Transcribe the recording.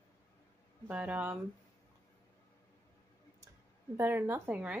But better than nothing, right?